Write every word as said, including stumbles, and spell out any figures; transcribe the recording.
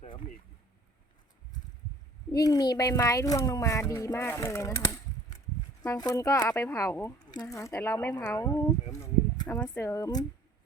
สริมอีก ยิ่งมีใบไม้ร่วงลงมาดีมากเลยนะคะ บางคนก็เอาไปเผานะคะ แต่เราไม่เผา เสริมตรงนี้แหละ เอามาเสริม